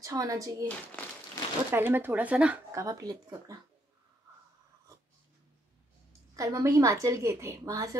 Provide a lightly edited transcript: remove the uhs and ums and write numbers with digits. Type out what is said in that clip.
अच्छा होना चाहिए। और पहले मैं थोड़ा सा ना कावा पी लेती हूँ अपना। कल मम्मी हिमाचल गए थे, वहाँ से।